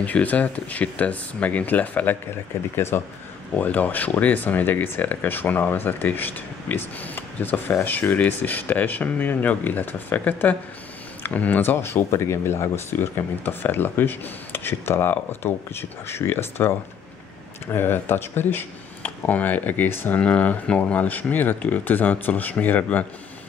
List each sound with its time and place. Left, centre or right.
0.0 s speech: left
2.7 s speech: left
3.5 s speech: left
17.7 s speech: left